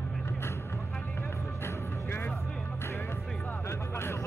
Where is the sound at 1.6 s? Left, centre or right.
Left.